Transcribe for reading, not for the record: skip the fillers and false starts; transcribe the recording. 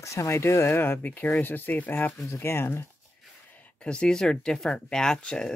Next time I do it, I'd be curious to see if it happens again, because these are different batches.